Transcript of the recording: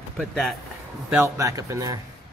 Put that belt back up in there.